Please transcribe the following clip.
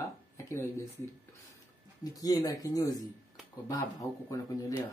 Lakini naibia siri. Nikienda kinyozi kwa baba huko kwenda kunyolewa.